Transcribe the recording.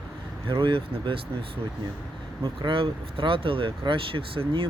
Героїв Небесної Сотні. Ми втратили кращих синів.